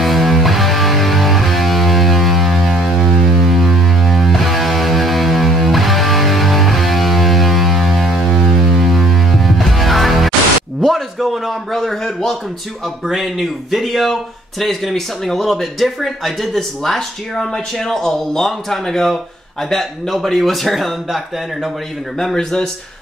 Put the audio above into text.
What is going on, Brotherhood? Welcome to a brand new video. Today's going to be something a little bit different. I did this last year on my channel a long time ago. I bet nobody was around back then or nobody even remembers this.